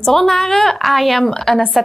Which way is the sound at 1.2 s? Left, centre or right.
Centre.